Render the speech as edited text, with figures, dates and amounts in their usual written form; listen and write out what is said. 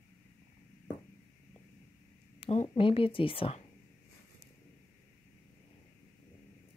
Oh, maybe it's Issa.